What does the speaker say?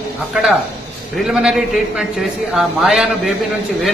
అక్కడ preliminary treatment చేసి ఆ మాయాను బేబీ నుంచి వేరు.